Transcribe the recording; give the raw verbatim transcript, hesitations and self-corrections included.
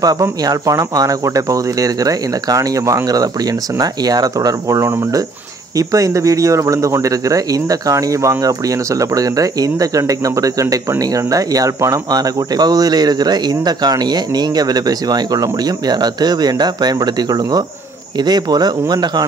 பாப்போம் யாழ்ப்பாணம் ஆனைக்கோட்டை பகுதியில் இருக்கிற இந்த காணியை வாங்குறது அப்படின்னு சொன்னால் யாரை தொடர்பு கொள்ளணும்னு. இப்போ இந்த வீடியோவில் விழுந்து கொண்டிருக்கிற இந்த காணியை வாங்க அப்படின்னு சொல்லப்படுகின்ற இந்த கண்டெக்ட் நம்பருக்கு கண்டெக்ட் பண்ணிங்கன்னா யாழ்ப்பாணம் ஆனைக்கோட்டை பகுதியில் இருக்கிற இந்த காணியை நீங்கள் விலை பேசி வாங்கிக்கொள்ள முடியும். யாராவது தேவையண்டா பயன்படுத்தி கொள்ளுங்க. இதே போல் உங்கள் காணி.